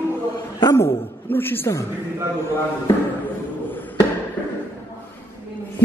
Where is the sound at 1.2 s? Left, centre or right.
Left.